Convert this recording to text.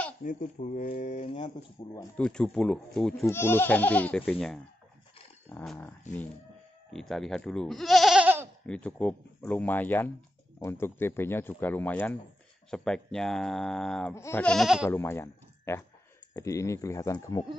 Ini TB-nya 70-an. 70 cm TB-nya. Nah, ini kita lihat dulu. Ini cukup lumayan, untuk TB-nya juga lumayan, speknya badannya juga lumayan ya. Jadi ini kelihatan gemuk.